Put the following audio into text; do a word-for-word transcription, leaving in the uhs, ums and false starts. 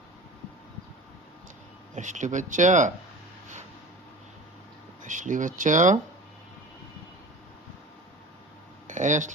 আসলে বাচ্চা, আসলে বাচ্চা, এই।